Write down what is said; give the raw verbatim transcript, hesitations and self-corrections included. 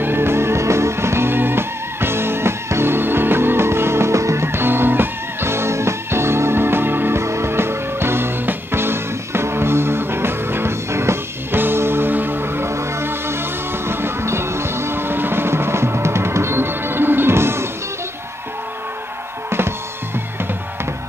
(no speech)